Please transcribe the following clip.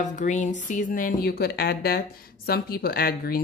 Green seasoning, you could add that. Some people add green